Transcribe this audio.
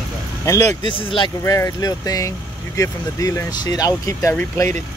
And look, this is like a rare little thing you get from the dealer and shit. I would keep that replated.